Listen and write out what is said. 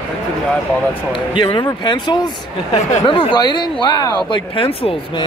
Right to the eyeball, that's hilarious. Yeah, remember pencils? Remember writing? Wow, like pencils, man.